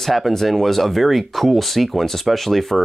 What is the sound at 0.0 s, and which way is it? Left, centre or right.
Speech, centre.